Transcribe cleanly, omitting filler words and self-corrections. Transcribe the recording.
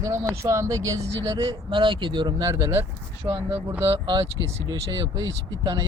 Ama şu anda gezicileri merak ediyorum neredeler. Şu anda burada ağaç kesiliyor, şey yapıyor. Hiçbir tane.